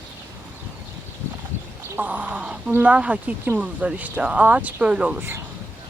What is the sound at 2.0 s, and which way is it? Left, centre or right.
Speech, centre.